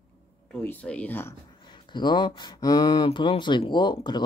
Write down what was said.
또 있어요, 인사. 그리고 분홍색이고 그리고.